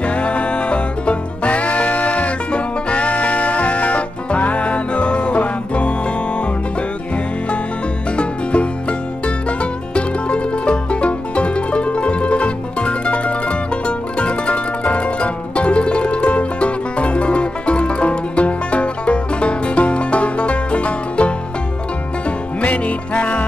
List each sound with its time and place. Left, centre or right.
0.0 s music: left
8.2 s music: left
22.6 s music: left